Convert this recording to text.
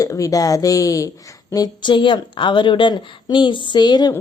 விடாதே. நிச்சயம் அவருடன் நீ சேரும்.